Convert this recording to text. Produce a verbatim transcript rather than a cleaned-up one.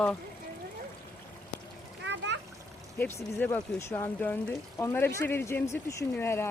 Nerede? Hepsi bize bakıyor şu an, döndü. Onlara bir şey vereceğimizi düşünüyor herhalde.